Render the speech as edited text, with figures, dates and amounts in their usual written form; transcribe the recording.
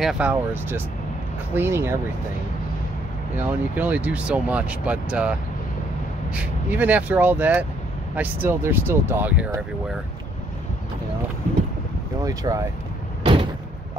Half hours just cleaning everything, you know, and you can only do so much. But even after all that, there's still dog hair everywhere. You know, you can only try.